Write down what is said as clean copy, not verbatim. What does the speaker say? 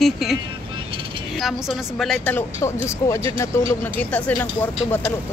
Amo sa na sa balay talo to, Diyos ko, adjud natulog, nakita sa ilang kwarto ba talo.